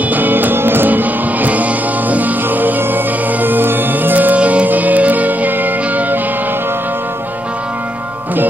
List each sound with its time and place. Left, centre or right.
0.1 s music: right
0.8 s music: right
4.4 s music: right
4.6 s music: right